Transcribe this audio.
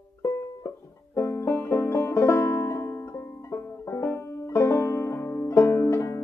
(no speech)